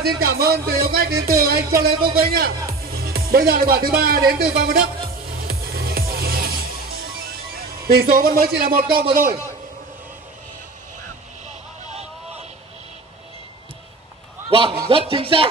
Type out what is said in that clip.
Xin cảm ơn từ yêu khách đến từ anh Châu Lê Phúc Vĩnh ạ. Bây giờ là quả thứ ba đến từ Phan Văn Đức. Tỷ số vẫn mới chỉ là 1-0 mà thôi. Vâng, rất chính xác.